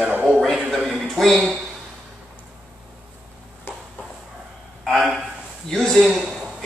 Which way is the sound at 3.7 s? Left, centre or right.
Left.